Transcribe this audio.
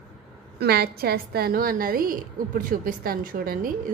Match చేస్తాను అన్నది ఇప్పుడు చూపిస్తాను చూడండి.